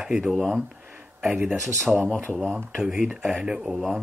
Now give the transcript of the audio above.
Olan, əqidəsi salamat olan, tövhid əhli olan.